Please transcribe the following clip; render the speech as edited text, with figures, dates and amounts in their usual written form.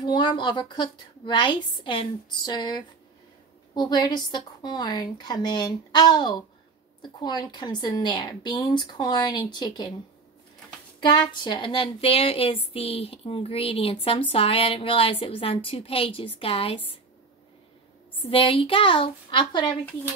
Warm over cooked rice and serve. Well, where does the corn come in? Oh, the corn comes in there. Beans, corn, and chicken. Gotcha. And then there is the ingredients. I'm sorry, I didn't realize it was on 2 pages, guys. So there you go. I'll put everything